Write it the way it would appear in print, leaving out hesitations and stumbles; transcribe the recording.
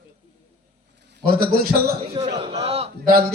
মনে থাকবো ইনশাআল্লাহ। ডান।